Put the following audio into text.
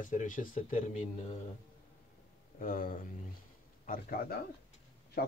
Să reușesc să termin arcada. Și